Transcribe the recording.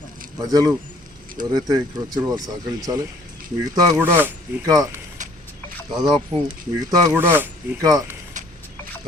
ప్రజలు ఎవరైతే ఇక్కడ వచ్చిన వాళ్ళు సహకరించాలి. మిగతా కూడా ఇంకా దాదాపు మిగతా కూడా ఇంకా.